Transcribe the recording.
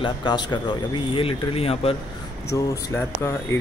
Slab cast कर रहा हूँ। अभी ये लिटरली यहाँ पर जो स्लैब का।